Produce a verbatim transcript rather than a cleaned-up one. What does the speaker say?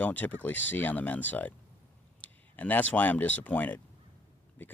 Don't typically see on the men's side. And that's why I'm disappointed.